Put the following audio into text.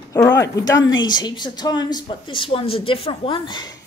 Alright, we've done these heaps of times, but this one's a different one.